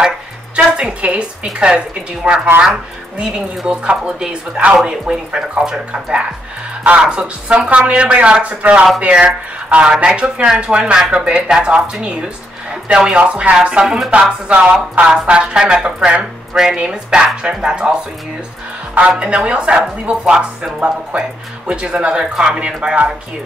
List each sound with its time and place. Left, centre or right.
0.6 s speech: centre
4.8 s speech: centre
6.8 s speech: right
18.9 s speech: right